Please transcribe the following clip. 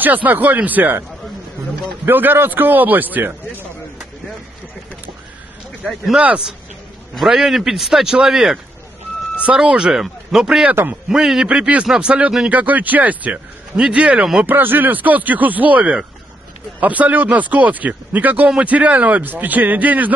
Сейчас находимся в Белгородской области. Нас в районе 500 человек с оружием, но при этом мы не приписаны абсолютно никакой части. Неделю мы прожили в скотских условиях. Абсолютно скотских. Никакого материального обеспечения, денежного.